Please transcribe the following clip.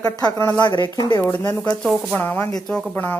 इकट्ठा करण लाग रहे खिंडे ओड़ ने, न्यू कह चौक बनावांगे, चौक बनावांगे।